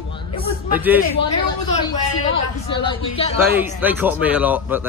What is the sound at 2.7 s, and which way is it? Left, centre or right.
Speech, centre.